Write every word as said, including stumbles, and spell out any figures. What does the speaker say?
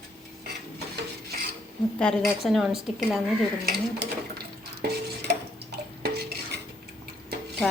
മുത്താറി dosa non സ്റ്റിക്കിലാണ് ചുടുന്നത്.